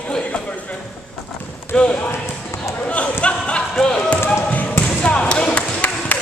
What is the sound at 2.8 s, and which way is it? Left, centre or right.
Speech, left.